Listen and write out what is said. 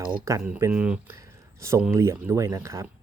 กันเป็น ทรงเหลี่ยมด้วยนะครับ